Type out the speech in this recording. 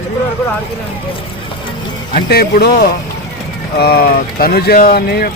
వరకు కూడా ఆడుతూనే ఉంటారు. అంటే ఇప్పుడు తనుజని.